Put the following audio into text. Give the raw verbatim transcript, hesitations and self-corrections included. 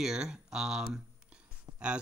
Here, um, as